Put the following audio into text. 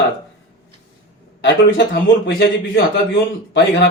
Auto rickshaw थांबवून पैशाची पिशवी हातात घेऊन पायी घरा.